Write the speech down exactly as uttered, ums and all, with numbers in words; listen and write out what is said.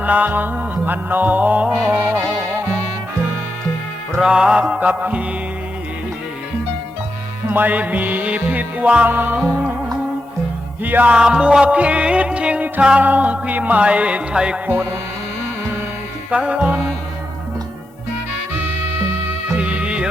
นังอนนอง รักกับพี่ ไม่มีผิดหวัง อย่ามัวคิดชิงชังพี่ไม่ใช่คน กัน พี่